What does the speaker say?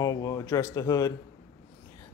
We'll address the hood.